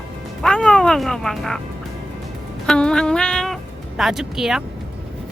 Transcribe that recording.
황어, 황어, 황어. 황황황. 놔줄게요.